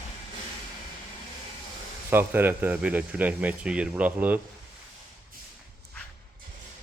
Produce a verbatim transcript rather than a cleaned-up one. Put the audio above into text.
Sağ tərəfdə belə gül əkmək üçün yer buraxılıb.